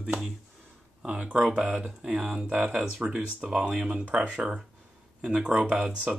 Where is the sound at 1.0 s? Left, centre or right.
Right.